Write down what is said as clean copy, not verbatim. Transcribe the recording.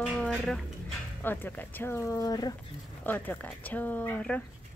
Otro cachorro, otro cachorro.